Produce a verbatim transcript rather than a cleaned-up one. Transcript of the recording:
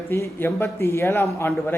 எண்பத்தி ஏழாம் ஆண்டு வரை.